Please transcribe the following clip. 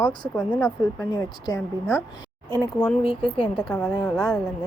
பாக்ஸுக்கு வந்து நான் ஃபில் பண்ணி வச்சுட்டேன் அப்படின்னா எனக்கு 1 வீக்குக்கு எந்த கவலையும் இல்லை. அதுலேருந்து.